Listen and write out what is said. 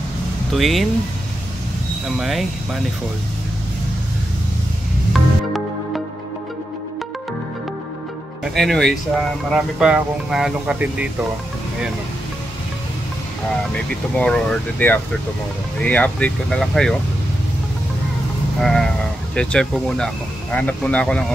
Twin na may manifold. But anyways, marami pa akong lungkatin dito. Ayan o. Maybe tomorrow or the day after tomorrow. I-update ko na lang kayo. Check po muna ako. Hanap muna ako ng